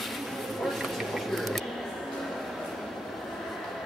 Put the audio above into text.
Architecture.